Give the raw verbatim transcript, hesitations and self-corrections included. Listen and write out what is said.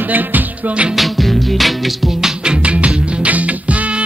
The dish from now, fill with the spoon.